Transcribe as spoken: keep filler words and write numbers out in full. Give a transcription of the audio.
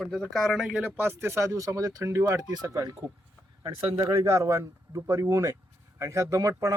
पण त्याचं कारण आहे, गेल्या पाच ते सहा दिवसामध्ये थंडी वाढती सकाळी खूप आणि संध्याकाळी गारवान, दुपारी ऊन आहे आणि ह्या दमटपणा.